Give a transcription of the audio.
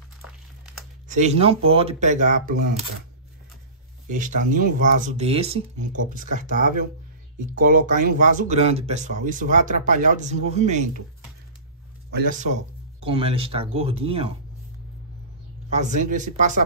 Vocês não podem pegar a planta que está em um vaso desse, um copo descartável, e colocar em um vaso grande, pessoal. Isso vai atrapalhar o desenvolvimento. Olha só como ela está gordinha, ó. Fazendo esse passo a